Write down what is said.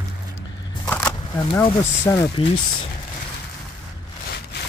And now the centerpiece.